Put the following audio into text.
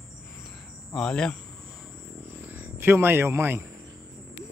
Olha. Filma eu, mãe.